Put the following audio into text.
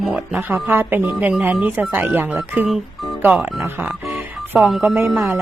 หมดนะคะพลาดไปนิดนึงแทนที่จะใส่อย่างละครึ่งก่อนนะคะ ฟองก็ไม่มา